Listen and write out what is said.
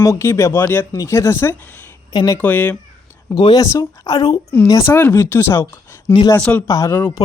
সামগ্ৰী ব্যৱহাৰ ইয়াত নিষেধ আছে। এনেকৈয়ে গৈ আছোঁ আৰু নেচাৰেল ভিউটো চাওক, নীলাচল পাহাৰৰ ওপৰত।